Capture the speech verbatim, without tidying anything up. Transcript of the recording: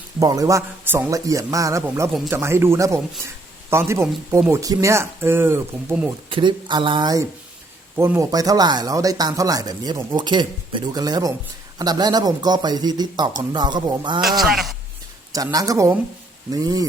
บอกเลยว่าสองละเอียดมากนะผมแล้วผมจะมาให้ดูนะผม ตอนที่ผมโปรโมทคลิปเนี้ยเออผมโปรโมทคลิปอะไร โปรโมทไปเท่าไหร่แล้วได้ตังค์เท่าไหร่แบบนี้ผมโอเค ไปดูกันเลยครับผม อันดับแรกนะผมก็ไปที่ TikTok ของเราครับผมอ่า จากนั้นครับผม นี่